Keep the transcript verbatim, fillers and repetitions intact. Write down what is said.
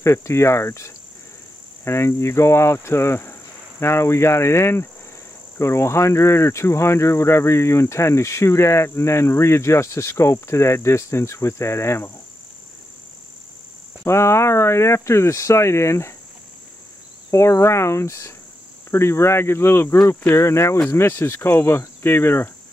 fifty yards. And then you go out to, now that we got it in, go to a hundred or two hundred, whatever you intend to shoot at, and then readjust the scope to that distance with that ammo. Well, all right, after the sight in, four rounds, pretty ragged little group there, and that was Missus Koba, gave it a